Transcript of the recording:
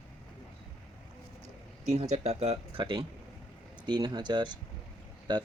3000 টাকা খাটে, 3000 টাকা।